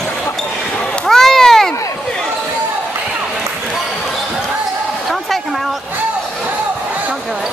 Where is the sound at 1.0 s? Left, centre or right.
Centre.